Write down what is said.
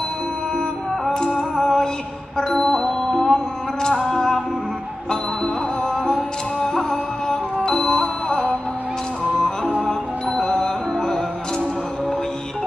ยร้องรำ